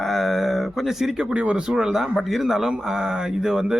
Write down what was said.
கொஞ்சம் சிரிக்கக்கூடிய ஒரு சூழல் தான். பட் இருந்தாலும் இது வந்து.